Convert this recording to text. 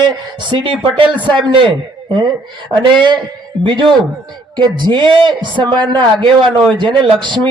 સીડી પટેલ સાહેબને, અને બીજું કે જે સમાજના આગેવાનો હોય જેને લક્ષ્મી.